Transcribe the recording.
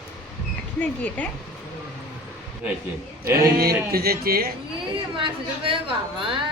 আখি নাকি এটা? এই। বাবা।